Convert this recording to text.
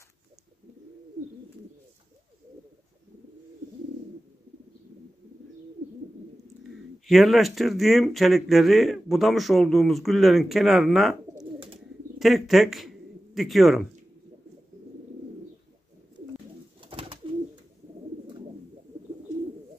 Yerleştirdiğim çelikleri budamış olduğumuz güllerin kenarına tek tek dikiyorum.